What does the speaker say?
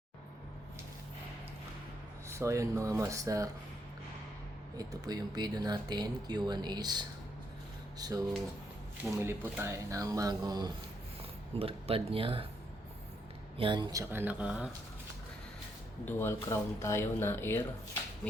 So ayun mga master, ito po yung pido natin, Q1S. So bumili po tayo ng bagong brake pad niya. Yan, tsaka naka dual crown tayo na air.